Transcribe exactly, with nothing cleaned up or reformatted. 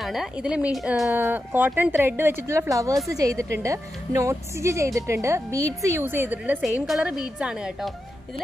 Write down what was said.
ആണ്. ഇതിൽ cotton thread വെച്ചിട്ടുള്ള ഫ്ലവേഴ്സ് ചെയ്തിട്ടുണ്ട്, not stitch ചെയ്തിട്ടുണ്ട്, ബീഡ്സ് യൂസ് ചെയ്തിട്ടുണ്ട്. Same colour beads ആണ് കേട്ടോ. ഇതിൽ.